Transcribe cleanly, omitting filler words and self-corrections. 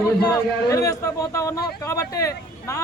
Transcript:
నిర్వహిస్తూ పోతా ఉన్నాం. కాబట్టి నా